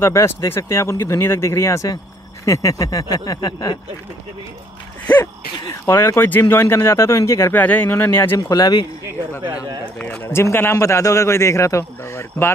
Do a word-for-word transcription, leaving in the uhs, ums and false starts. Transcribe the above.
The best. देख सकते हैं आप, उनकी धुनी तक दिख रही है यहाँ से। और अगर कोई जिम ज्वाइन करना चाहता है तो इनके घर पे आ जाए, इन्होंने नया जिम खोला अभी। जिम का नाम बता दो अगर कोई देख रहा तो। बारह।